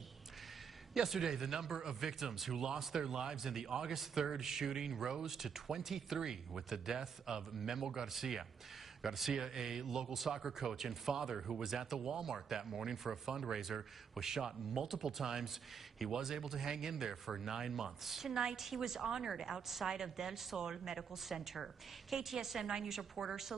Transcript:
Yesterday, the number of victims who lost their lives in the August 3rd shooting rose to 23 with the death of Memo Garcia. Garcia, a local soccer coach and father who was at the Walmart that morning for a fundraiser, was shot multiple times. He was able to hang in there for 9 months. Tonight, he was honored outside of Del Sol Medical Center. KTSM 9 News reporter